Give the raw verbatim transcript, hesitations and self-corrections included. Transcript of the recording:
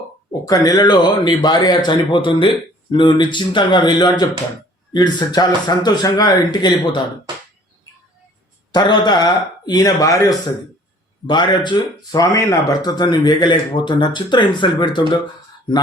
ఒక్క నెలలో నీ భార్య చనిపోతుంది, నువ్వు నిశ్చింతంగా వెళ్ళు అని చెప్తాడు. వీడు చాలా సంతోషంగా ఇంటికి వెళ్ళిపోతాడు. తర్వాత ఈయన భార్య వస్తుంది. భార్య వచ్చి, స్వామి, నా భర్తతో నేను వేగలేకపోతున్నా, చిత్రహింసలు పెడుతుండు.